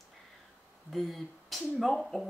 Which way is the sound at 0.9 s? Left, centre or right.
Centre.